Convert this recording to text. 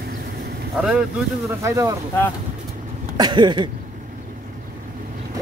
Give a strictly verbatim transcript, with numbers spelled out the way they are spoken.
আরে দুই তিন জনে খাইতে পারবো। হ্যাঁ।